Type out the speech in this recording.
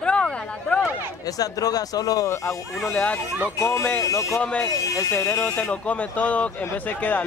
Droga, la droga. Esa droga solo a uno le da, no come, no come, el cerebro se lo come todo, en vez se queda.